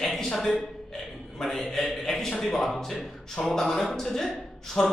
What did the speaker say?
একই সাথে, মানে একই সাথেই বলা হচ্ছে, সমতা মানে হচ্ছে যে।